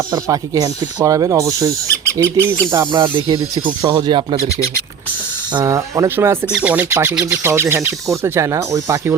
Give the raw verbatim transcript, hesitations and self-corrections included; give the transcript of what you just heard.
আপনার পাখিকে hand feed করাবেন, অবশ্যই এইটাই কিন্তু আমরা দেখিয়ে দিচ্ছি খুব সহজে আপনাদেরকে। অনেক সময় আছে কিন্তু অনেক পাখি কিন্তু সহজে হ্যান্ড ফিড করতে চায় না, ওই পাখিগুলো।